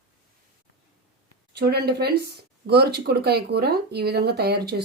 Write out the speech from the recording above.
చూడండి ఫ్రెండ్స్, గోరుచిక్కుడుకాయ కూర ఈ విధంగా తయారు.